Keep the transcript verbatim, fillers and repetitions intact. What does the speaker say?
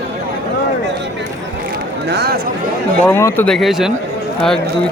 বড় মনে তো দেখেইছেন, এক দুই।